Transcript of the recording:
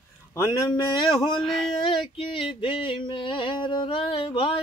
અન મેહુલીએ કીધી મેર રે ભાઈ.